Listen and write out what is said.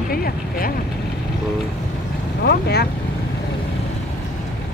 Ký à, kẻ. Ừ. Đó kìa.